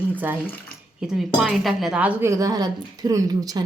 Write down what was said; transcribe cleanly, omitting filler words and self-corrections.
घ्यायचं आहे. हे तुम्ही पाणी टाकलं, आता अजून एकदा ह्याला फिरून घेऊ छान.